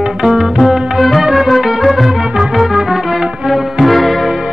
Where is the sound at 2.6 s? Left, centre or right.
Centre.